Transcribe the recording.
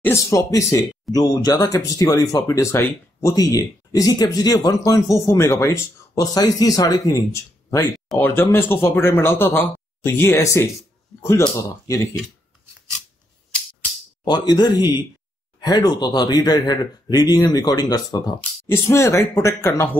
इस फ्लॉपी से जो ज्यादा कैपेसिटी वाली फ्लॉपी डिस्क आई वो थी ये। इसकी कैपेसिटी है 1.44 मेगाबाइट्स और साइज थी 3.5 इंच, राइट। और जब मैं इसको फ्लॉपी ड्राइव में डालता था तो ये ऐसे खुल जाता था, ये देखिए। और इधर ही हेड होता था, read write head, reading and recording कर सकता था। इसमें राइट प्रोटेक्ट करना हो।